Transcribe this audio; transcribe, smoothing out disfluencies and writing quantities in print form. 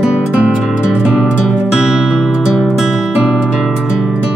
(no speech)